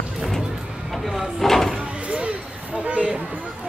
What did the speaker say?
開けます。オッケー。